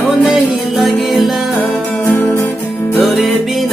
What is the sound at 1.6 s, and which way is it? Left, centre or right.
Music, left.